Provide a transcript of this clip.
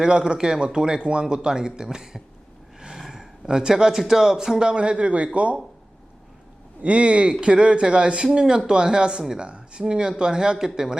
제가 그렇게 뭐 돈에 궁한 것도 아니기 때문에 제가 직접 상담을 해드리고 있고 이 길을 제가 16년 동안 해왔습니다. 16년 동안 해왔기 때문에.